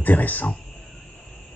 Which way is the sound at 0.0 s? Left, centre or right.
Left.